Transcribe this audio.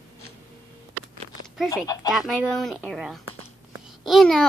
Perfect, got my bow and arrow. And now